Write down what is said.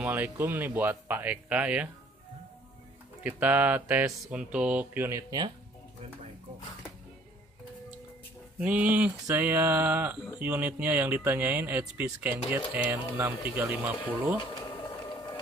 Assalamualaikum nih buat Pak Eka ya. Kita tes untuk unitnya. Ini saya unitnya yang ditanyain HP ScanJet N6350.